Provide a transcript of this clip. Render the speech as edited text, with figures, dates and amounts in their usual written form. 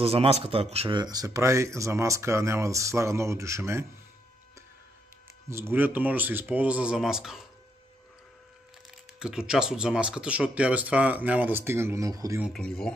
За замазката, ако ще се прави замазка, няма да се слага ново дюшеме. Сгорията може да се използва за замазка. Като част от замазката, защото тя без това няма да стигне до необходимото ниво.